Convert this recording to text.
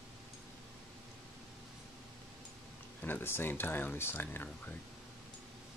And at the same time, let me sign in real quick.